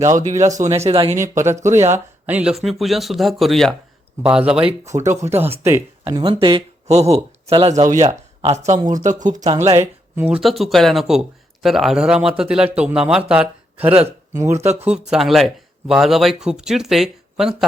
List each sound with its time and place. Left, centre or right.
0.2 s speech: right
1.5 s speech: centre; by 8.1 s right
8.1 s a sound: centre
8.5 s speech: right
10.2 s speech: centre
14.6 s speech: right
14.8 s speech: centre